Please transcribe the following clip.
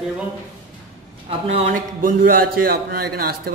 এবং আপনার অনেক বন্ধুরা আছে, আপনারা এখানে আসতে।